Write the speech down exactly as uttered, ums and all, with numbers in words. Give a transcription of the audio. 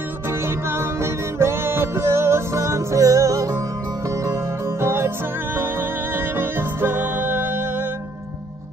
Keep on living reckless until our time is done.